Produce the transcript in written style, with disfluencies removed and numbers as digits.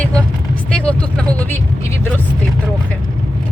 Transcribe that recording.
Встигло тут на голові і відрости трохи.